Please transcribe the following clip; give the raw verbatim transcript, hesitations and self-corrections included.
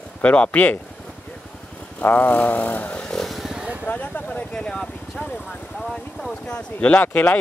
Pero a pie. Ah. Pero allá está parece que le va a pinchar, hermano. ¿Está bajita o es que es así? Yo le saqué la